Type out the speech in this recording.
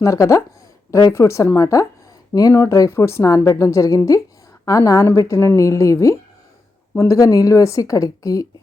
కదా, dry fruits అనమాట. నేను డ్రై ఫ్రూట్స్ నానబెట్టడం జరిగింది. ఆ నానబెట్టిన నీళ్ళు ఇవి. ముందుగా నీళ్ళు వేసి కడిగి.